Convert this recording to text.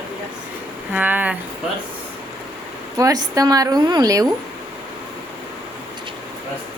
હા. Purse. Purse તમારું શું લેવું? પર્સ.